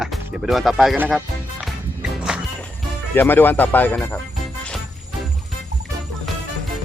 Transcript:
เดี๋ยวไปดูอันต่อไปกันนะครับ เดี๋ยวมาดูอันต่อไปกันนะครับ